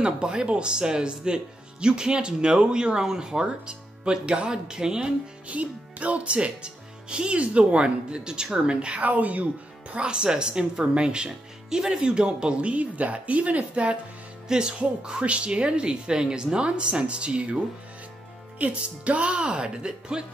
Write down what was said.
The Bible says that you can't know your own heart, but God can. He built it. He's the one that determined how you process information. Even if you don't believe that, even if this whole Christianity thing is nonsense to you, it's God that put